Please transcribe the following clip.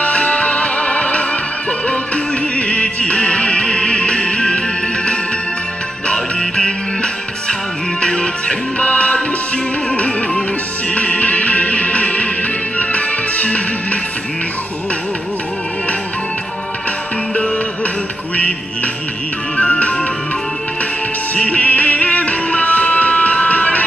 无几日，内面藏著千万相思，一阵雨落规暝，心内。